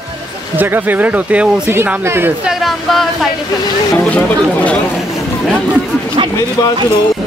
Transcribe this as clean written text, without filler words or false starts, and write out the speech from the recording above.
जगह फेवरेट होती है वो उसी के नाम लेते हैं। इंस्टाग्राम का साइड इफेक्ट। मेरी बात सुनो।